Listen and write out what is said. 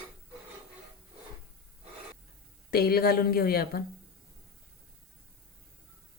तेल घालून घेऊया आपण.